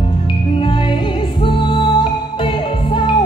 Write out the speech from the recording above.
Ngày xưa biết sao.